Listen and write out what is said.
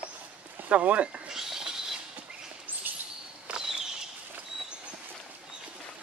ចុះមកនេះ។